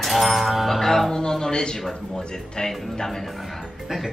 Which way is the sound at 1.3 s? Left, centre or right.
Left.